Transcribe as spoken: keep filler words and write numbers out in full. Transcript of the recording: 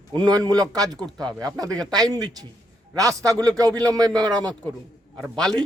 উন্নয়নমূলক কাজ করতে হবে। আপনাদেরকে টাইম দিচ্ছি, রাস্তাগুলোকে অবিলম্বে মেরামত করুন। আর বালি।